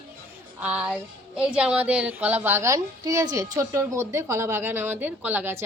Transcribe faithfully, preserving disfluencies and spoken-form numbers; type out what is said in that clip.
আর এই যে আমাদের কলা বাগান, ঠিক আছে, ছোট্টর মধ্যে কলা বাগান, আমাদের কলা গাছ।